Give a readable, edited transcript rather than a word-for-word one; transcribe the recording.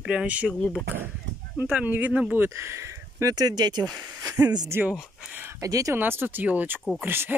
Прям вообще глубоко. Ну, там не видно будет. Но это дятел сделал. А дети у нас тут елочку украшают.